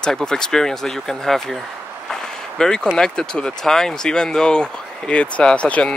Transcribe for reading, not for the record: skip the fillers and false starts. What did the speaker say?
Type of experience that you can have here. Very connected to the times, even though it's such an